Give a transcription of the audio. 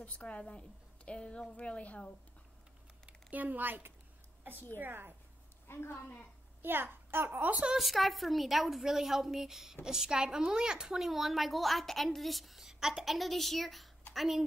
Subscribe. It'll really help. And like. Subscribe. And comment. Yeah. Also subscribe for me. That would really help me. Subscribe. I'm only at 21. My goal at the end of this year, I mean.